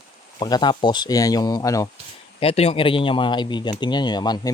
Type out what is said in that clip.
Pagkatapos, ayan yung ano, ito yung area niya mga kaibigan. Tingnan nyo naman. May